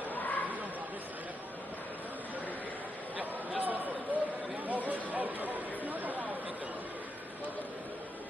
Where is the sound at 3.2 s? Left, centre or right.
Right.